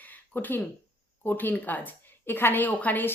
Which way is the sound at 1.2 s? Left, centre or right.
Left.